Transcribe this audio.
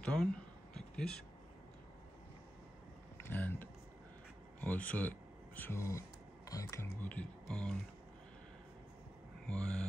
On like this, and also so I can put it on. Via.